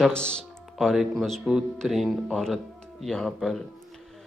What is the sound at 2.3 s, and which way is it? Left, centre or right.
A man's voice, centre.